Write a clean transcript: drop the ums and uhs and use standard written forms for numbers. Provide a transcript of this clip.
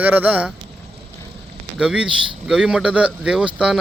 ನಗರದ ಗವಿಮಠದ ದೇವಸ್ಥಾನ.